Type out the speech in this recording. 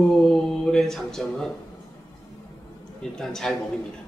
의 장점은 일단 잘 먹입니다.